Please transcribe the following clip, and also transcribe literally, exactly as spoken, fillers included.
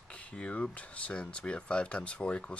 cubed, since we have five times four equals